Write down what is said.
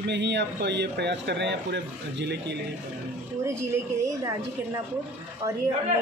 में ही आप ये प्रयास कर रहे हैं पूरे जिले के लिए? पूरे जिले के लिए, रांझी किरनापुर और ये।